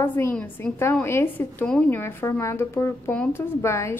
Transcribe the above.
Então, esse túnel é formado por pontos baixos.